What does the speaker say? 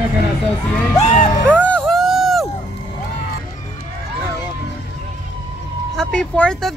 Association. Woohoo! Happy 4th of